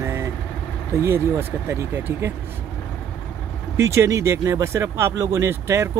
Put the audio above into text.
है। तो ये रिवर्स का तरीका है, ठीक है। पीछे नहीं देखना है, बस सिर्फ आप लोगों ने टायर को।